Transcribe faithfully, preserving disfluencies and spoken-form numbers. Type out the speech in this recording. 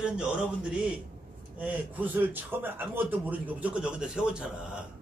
여러분들이 예, 굿을 처음에 아무것도 모르니까 무조건 여기다 세웠잖아.